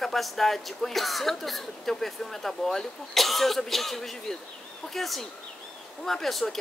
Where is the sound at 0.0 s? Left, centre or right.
Centre.